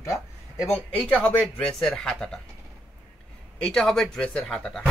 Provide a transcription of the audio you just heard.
এবং এইটা হবে ড্রেসের হাতাটা, এইটা হবে ড্রেসের হাতাটা।